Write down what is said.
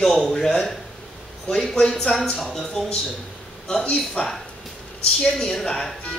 有人回归章草的风神，而一反千年来以。